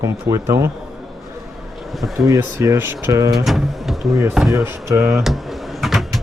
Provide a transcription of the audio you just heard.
Płytą. A tu jest jeszcze.